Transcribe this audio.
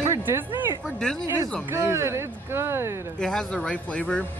For Disney? For Disney, this is amazing. It's good. It's good. It has the right flavor.